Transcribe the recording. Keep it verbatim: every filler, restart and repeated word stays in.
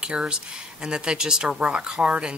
Cures and that they just are rock hard and